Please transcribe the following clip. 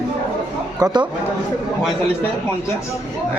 কত? 45 থেকে 50।